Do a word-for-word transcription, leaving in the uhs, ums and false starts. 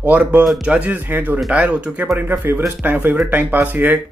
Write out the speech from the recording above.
और जजेस हैं जो रिटायर हो चुके हैं, पर इनका favourite time favourite time pass ये है।